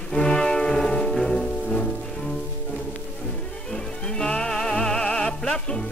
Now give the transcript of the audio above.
Na placu.